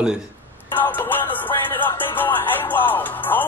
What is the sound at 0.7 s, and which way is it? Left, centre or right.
Music, left.